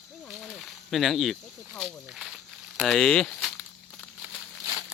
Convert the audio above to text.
ไม่หยังวะนี่ แม่นหยังอีก ไม่คือเทาบ่นี่ ไส